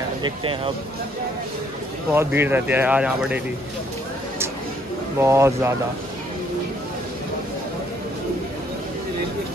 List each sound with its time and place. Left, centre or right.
0.2 s speech: centre
2.0 s speech: centre
5.2 s speech: centre